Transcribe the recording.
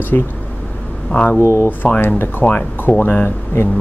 I will find a quiet corner in